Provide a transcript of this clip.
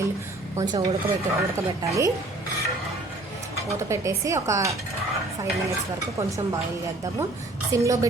కొంచెం ఉడకబెట్టాలి. మూత పెట్టేసి ఒక 5 మినిట్స్ వరకు కొంచెం బాయిల్ చేద్దాము. సిమ్లో.